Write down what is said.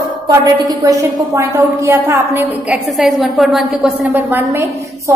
Quadratic equation को point out किया था आपने एक्सरसाइज 1.1 के क्वेश्चन नंबर 1 में।